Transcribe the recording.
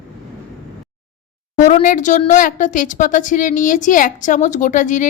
ফোড়নের জন্য একটা তেজপাতা ছিঁড়ে নিয়েছি, 1 চামচ গোটা জিরে।